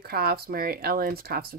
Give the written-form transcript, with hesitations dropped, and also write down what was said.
Crafts, Mary Ellen's Crafts and